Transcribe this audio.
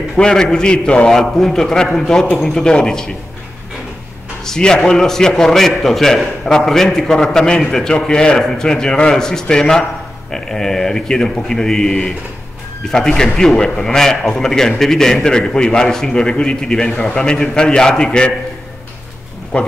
Quel requisito al punto 3.8.12 sia corretto, cioè rappresenti correttamente ciò che è la funzione generale del sistema, richiede un pochino di fatica in più, ecco, non è automaticamente evidente, perché poi i vari singoli requisiti diventano talmente dettagliati che qualche